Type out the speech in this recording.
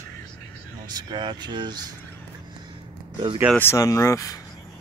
No scratches. Does got a sunroof.